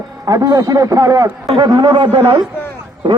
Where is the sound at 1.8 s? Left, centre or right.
Right.